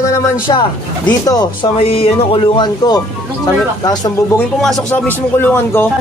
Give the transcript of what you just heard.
Na naman siya dito sa may ano, kulungan ko. Sa may taas ng bubong. Yung pumasok sa mismong kulungan ko.